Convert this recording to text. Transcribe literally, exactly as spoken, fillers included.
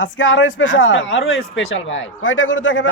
আজকে আরো স্পেশাল। আরো স্পেশাল ভাই। কয়টা গরু দেখাবে?